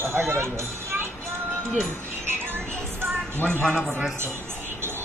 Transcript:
ये मन भाना पड़ रहा है इसका।